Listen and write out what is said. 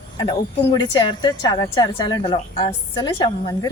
ഉപ്പും കൂടി ചേർത്ത് ചതച്ചരച്ചാലുണ്ടല്ലോ അസല് ചമ്മന്തി.